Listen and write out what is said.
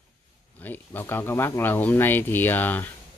Đấy, báo cáo các bác là hôm nay thì.